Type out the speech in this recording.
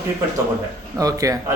Treatment ತೊಗೊಂಡೆ. Okay.